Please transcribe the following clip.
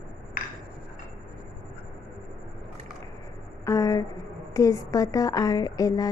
আর তেজপাতা আর এলাচ।